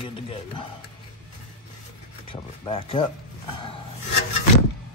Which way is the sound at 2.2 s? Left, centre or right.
Centre.